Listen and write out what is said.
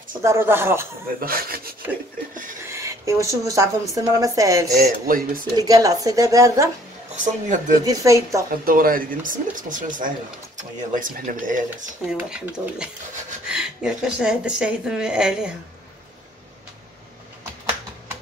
وداروا ظهره. ايوا شوفوا تعرفوا المسلم راه ما ساهلش. إيه والله ما ساهل. اللي قال العصيده باردة خصوصا هاد يدير فايدته. هاد الدورة هادي ديال المسمنه كتكون شوية صعيبة. وهي الله يسمح لنا من العيالات. ايوا الحمد لله. قال لك شهادة شهيد من أهلها.